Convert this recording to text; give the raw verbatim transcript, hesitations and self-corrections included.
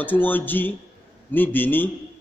Tí wọ́n jí ní Benin.